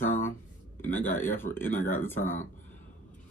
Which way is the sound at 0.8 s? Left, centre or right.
Centre.